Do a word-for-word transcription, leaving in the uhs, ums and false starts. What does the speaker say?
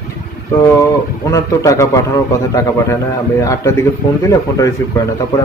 তো ওনার তো টাকা পাঠানোর কথা, টাকা পাঠায় না। আমি আটটার দিকে ফোন দিলে ফোনটা রিসিভ করে না। তারপরে।